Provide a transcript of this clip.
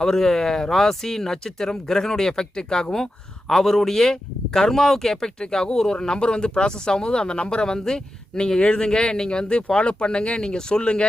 அவர் ராசி, நட்சத்திரம், கிரகனுடைய எஃபெக்ட்டுக்காகவும் அவருடைய கர்மாவுக்கு எஃபெக்ட்டுக்காகவும் ஒரு ஒரு நம்பர் வந்து ப்ராசஸ் ஆகும்போது அந்த நம்பரை வந்து நீங்கள் எழுதுங்க, நீங்கள் வந்து ஃபாலோ பண்ணுங்கள், நீங்கள் சொல்லுங்கள்.